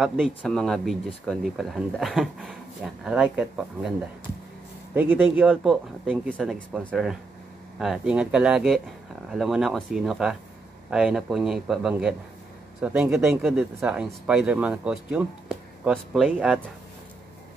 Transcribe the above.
Update sa mga videos ko, hindi pala handa. Yan, I like it po. Ang ganda. Thank you, thank you all po. Thank you sa nag-sponsor. At ingat ka lagi. Alam mo na kung sino ka. Ayaw na po niya ipabanggit. So thank you, thank you dito sa aking Spider-Man costume, cosplay at